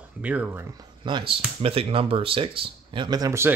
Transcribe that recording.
Mirror Room. Nice. Mythic number 6. Yeah, mythic number 6.